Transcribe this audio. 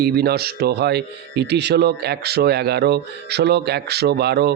বিনষ্ট হয়। ইতি শ্লোক 111। শ্লোক 112।